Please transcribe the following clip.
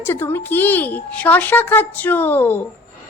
তুমি কি শশা খাচ্ছ?